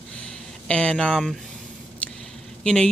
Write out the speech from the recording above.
And, you know,